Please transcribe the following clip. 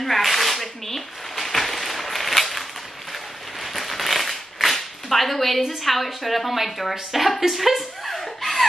Unwrap this with me. By the way, this is how it showed up on my doorstep. This was